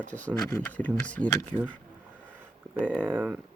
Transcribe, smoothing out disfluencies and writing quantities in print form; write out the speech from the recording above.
Parçasının değiştirilmesi gerekiyor. Ve